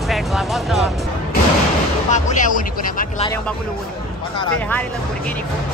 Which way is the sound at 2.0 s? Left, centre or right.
Left.